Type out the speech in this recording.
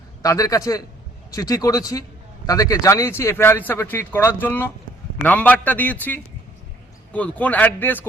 তাদের কাছে চিঠি করেছি, তাদেরকে জানিয়েছি এফআইআর হিসাবে ট্রিট করার জন্য, নাম্বারটা দিয়েছি, কোন অ্যাড্রেস।